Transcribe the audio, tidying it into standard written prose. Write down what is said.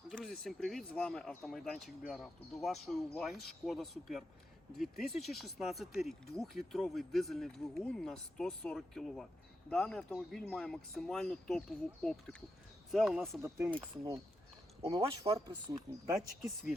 Друзі, всім привіт! З вами автомайданчик Біаравто. До вашої уваги Шкода Суперб. 2016 рік, 2-літровий дизельний двигун на 140 кВт. Даний автомобіль має максимально топову оптику. Це у нас адаптивний ксенон. Омивач фар присутній, датчики світла.